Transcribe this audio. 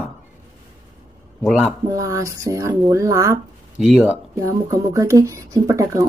Ngulap. Melas ya ngulap. Iya. Ya moga-moga ke sing pedagang.